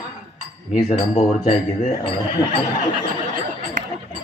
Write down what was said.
மீசை ரொம்ப உரிச்சாய்க்குது.